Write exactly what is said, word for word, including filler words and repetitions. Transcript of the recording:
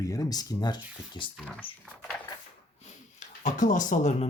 Yere Miskinler Tekkesi deniyor. Akıl hastalarının